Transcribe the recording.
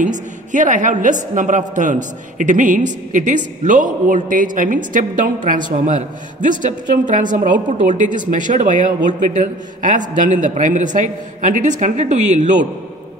Here I have less number of turns. It means it is low voltage, I mean step down transformer. This step down transformer output voltage is measured by a voltmeter as done in the primary side, and it is connected to a load.